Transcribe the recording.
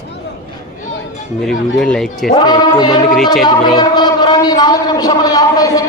మీరు వీడియోని లైక్ చేస్తే ఎక్కువ మందికి రీచ్ అవుతుంది బ్రో. దూరాన్ని 4 నిమిషముల 50.